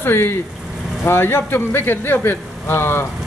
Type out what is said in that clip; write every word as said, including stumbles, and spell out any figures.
So uh, you have to make it a little bit uh,